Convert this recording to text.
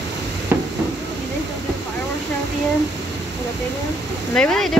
You think they'll do a fireworks show at the end? Like a big one? Maybe they do.